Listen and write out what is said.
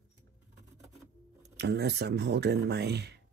Unless I'm holding my